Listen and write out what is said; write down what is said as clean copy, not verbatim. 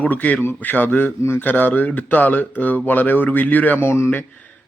കൊടുക്കുകയായിരുന്നു. പക്ഷെ അത് കരാറ് എടുത്ത ആൾ വളരെ ഒരു വലിയൊരു എമൗണ്ടിനെ